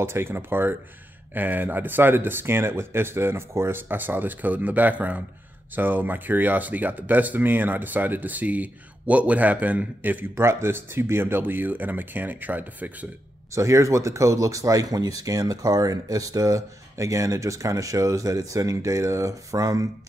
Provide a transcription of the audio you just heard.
Taken apart, and I decided to scan it with ISTA, and of course I saw this code in the background. So my curiosity got the best of me, and I decided to see what would happen if you brought this to BMW and a mechanic tried to fix it. So here's what the code looks like when you scan the car in ISTA. Again, it just kind of shows that it's sending data from